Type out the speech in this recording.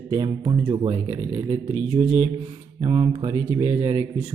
તેમ પણ જોગવાઈ કરેલી. એટલે ત્રીજો જે એમાં ફરીથી 2021.